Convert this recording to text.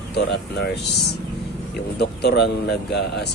Doktor at nurse. Yung doktor ang nag